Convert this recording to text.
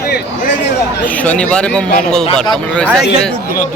শনিবার এবং মঙ্গলবার। তোমরা রয়েছে আজকে।